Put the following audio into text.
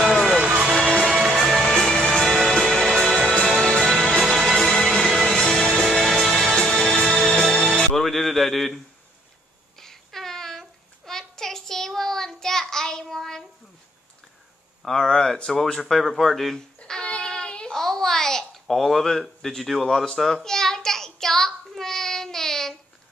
What do we do today, dude? Went to SeaWorld and the I1. All right. So what was your favorite part, dude? All of it. All of it? Did you do a lot of stuff? Yeah, I got Jumpman and.